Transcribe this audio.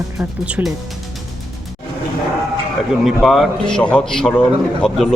আক্রান্ত ছিলেন। একজন নিপাট, সহজ, সরল ভদ্রলোক।